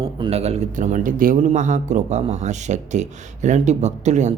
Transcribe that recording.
ఉండగలుగుతున్నామంటే దేవుని మహాకృప, మహాశక్తి. ఇలాంటి భక్తులు.